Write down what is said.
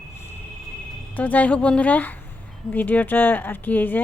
তো যাই হোক বন্ধুরা, ভিডিওটা আর কি এই যে।